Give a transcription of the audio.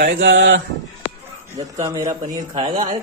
खाएगा जब का मेरा पनीर खाएगा। अरे।